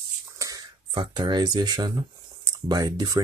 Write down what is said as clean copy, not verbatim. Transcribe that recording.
Factorization by differentiation.